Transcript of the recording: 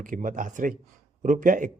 કિંમત આશરે રૂપિયા.